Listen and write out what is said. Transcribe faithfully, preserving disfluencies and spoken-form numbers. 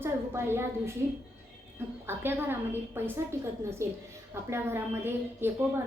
उपाय या दिवशी आपल्या घरामध्ये पैसा टिकत नसेल, आपल्या घरामध्ये एकोबा.